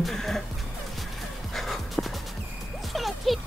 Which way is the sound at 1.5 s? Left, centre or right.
Centre.